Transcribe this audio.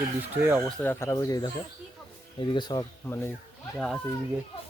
বৃষ্টি হয়ে অবস্থা যা খারাপ হয়েছে, এই দেখো এদিকে সব মানে যা আছে এইদিকে।